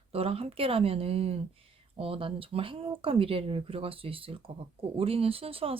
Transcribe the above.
너랑 함께라면은 나는 정말 행복한 미래를 그려갈 수 있을 것 같고 우리는 순수한.